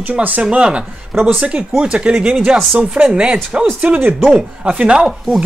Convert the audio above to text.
Última semana. Para você que curte aquele game de ação frenética, o estilo de Doom, afinal, o